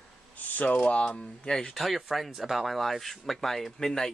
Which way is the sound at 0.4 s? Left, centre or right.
Left.